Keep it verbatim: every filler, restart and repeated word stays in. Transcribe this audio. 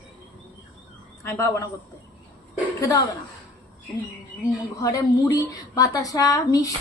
আমি পারবো না করতে, খেতে হবে না। উম, ঘরে মুড়ি, বাতাসা, মিষ্টি।